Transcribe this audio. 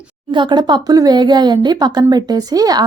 ఇంకా అక్కడ పప్పులు వేగాయండి, పక్కన పెట్టేసి.